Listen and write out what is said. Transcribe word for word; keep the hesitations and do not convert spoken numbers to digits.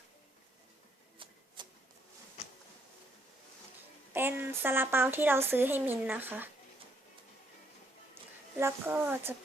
เป็นซาลาเปาที่เราซื้อให้มินนะคะ แล้วก็จะ